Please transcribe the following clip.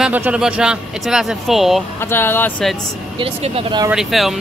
Remember Jolly Roger in 2004, under a license. Get a scoop that I already filmed.